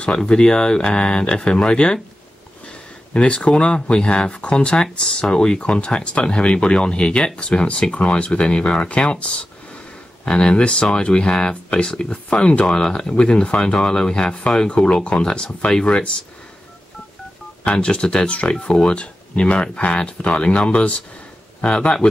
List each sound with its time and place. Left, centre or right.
0.0 s speech: left
3.2 s speech: left
17.6 s speech: left